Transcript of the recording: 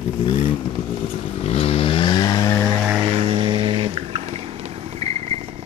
(no speech)